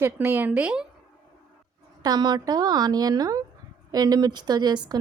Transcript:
చట్నీ అండి. Tomato, onion, ఎండుమిర్చితో చేసుకునే.